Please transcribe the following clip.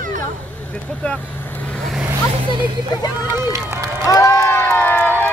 C'est trop tard. Ah, c'est l'équipe.